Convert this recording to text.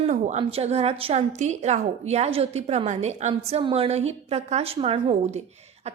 हो, आमच्या घरात शांती राहो. या ज्योतीप्रमाणे आमचं मनही प्रकाशमान होऊ दे.